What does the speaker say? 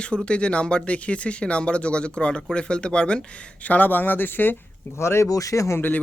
শুরুতেই যে নাম্বার দেখিয়েছি সেই নাম্বারে যোগাযোগ করে অর্ডার করে ফেলতে পারবেন। সারা বাংলাদেশে ঘরে বসে হোম ডেলিভারি।